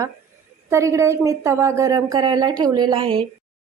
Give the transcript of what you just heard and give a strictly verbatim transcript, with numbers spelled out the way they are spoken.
तर इकडे एक मी तवा गरम करायला ठेवलेला आहे.